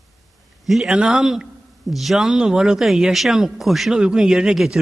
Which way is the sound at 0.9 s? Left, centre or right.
Centre.